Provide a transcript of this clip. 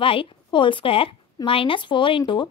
Y whole square minus 4 into.